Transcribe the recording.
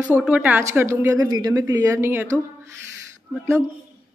Photo attach कर दूंगी अगर वीडियो में क्लियर नहीं है तो। मतलब।